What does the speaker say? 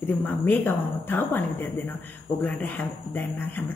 ඉතින් මම මේ ගමන්ම තව පණිවිඩයක් දෙනවා. ඔයගලන්ට දැන් නම් හැම